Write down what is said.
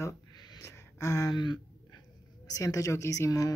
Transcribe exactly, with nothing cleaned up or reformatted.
Um, siento yo que hicimos.